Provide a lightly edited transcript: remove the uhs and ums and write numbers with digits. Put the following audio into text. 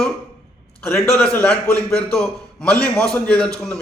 రెండో దశ land pooling పేరుతో మళ్ళీ మోసం చేయదలుచుకున్న.